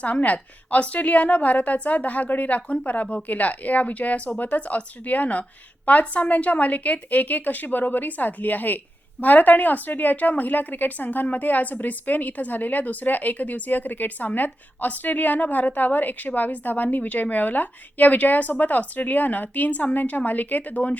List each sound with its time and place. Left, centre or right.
0.0 s a woman's voice: left